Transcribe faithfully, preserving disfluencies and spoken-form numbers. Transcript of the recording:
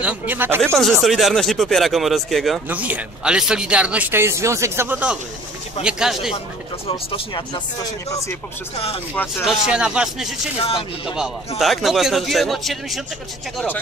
No, nie ma A wie pan, że Solidarność nie popiera Komorowskiego? No wiem, ale Solidarność to jest związek zawodowy. Nie każdy... Pan pracował w stoczni, a teraz stocznia nie pracuje poprzez płacę. Stocznia na własne życzenie zbankrutowała. Tak? Na własne życzenie? Robiłem od siedemdziesiątego trzeciego roku.